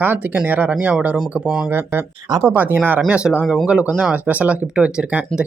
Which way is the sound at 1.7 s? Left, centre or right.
Right.